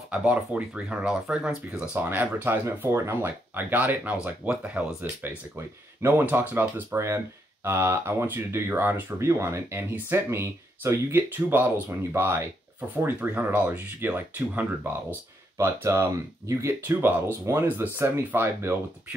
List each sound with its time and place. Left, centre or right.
0.1 s speech: centre
6.0 s speech: right
15.5 s speech: right